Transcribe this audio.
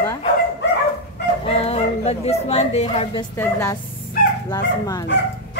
But this one they harvested last month.